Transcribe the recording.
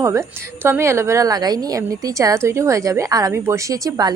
হবে। তো আমি অ্যালোভেরা লাগাইনি, এমনিতেই চারা তৈরি হয়ে যাবে। আর আমি বসিয়েছি বালি।